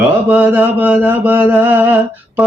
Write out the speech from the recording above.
ப த ப த ப த.